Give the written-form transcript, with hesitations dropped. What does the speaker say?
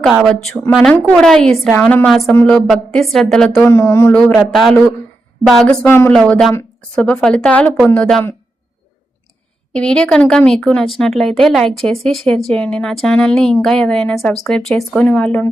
కావచ్చు. మనం కూడా ఈ శ్రావణ మాసంలో భక్తి శ్రద్ధలతో నోములు, వ్రతాలు భాగస్వాములవుదాం, శుభ ఫలితాలు పొందుదాం. ఈ వీడియో కనుక మీకు నచ్చినట్లయితే లైక్ చేసి షేర్ చేయండి. నా ఛానల్ని ఇంకా ఎవరైనా సబ్స్క్రైబ్ చేసుకొని వాళ్ళు